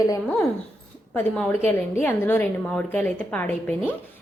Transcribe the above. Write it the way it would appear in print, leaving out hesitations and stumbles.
ఏమో 10 మామిడికాయలు అండి. అందులో 2 మామిడికాయలు అయితే పాడైపోయినాయి.